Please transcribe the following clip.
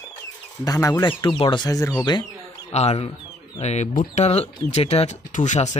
দানাগুলো একটু বড় সাইজের হবে। আর ভুট্টার যেটা তুষ আছে।